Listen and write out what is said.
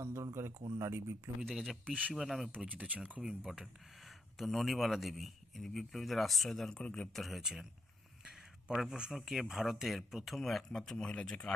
আন্দোলনকারী কোন নারী বিপ্লবীদের কাছে পিসিমা নামে পরিচিত ছিলেন? খুব ইম্পর্টেন্ট। তো ননীবালা দেবী, ইনি বিপ্লবীদের আশ্রয় দান করে গ্রেপ্তার হয়েছিলেন। পরের প্রশ্ন, কে ভারতের প্রথম ও একমাত্র মহিলা যাকে